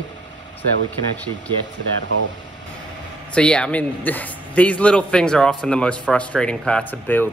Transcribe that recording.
so that we can actually get to that hole. So yeah, I mean, these little things are often the most frustrating parts of build.